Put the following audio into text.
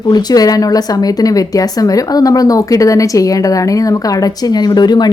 പുളിച്ചു വരാനുള്ള സമയത്തിന് വ്യത്യാസം വരും. അത് നമ്മൾ നോക്കിയിട്ട് തന്നെ ചെയ്യേണ്ടതാണ്. ഇനി നമുക്ക് അടച്ച് ഞാനിവിടെ 1 മണി.